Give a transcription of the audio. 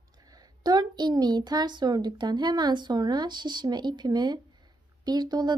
4 ilmeği ters ördükten hemen sonra şişime ipimi bir doladım.